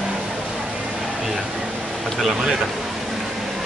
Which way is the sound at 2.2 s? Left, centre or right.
Centre.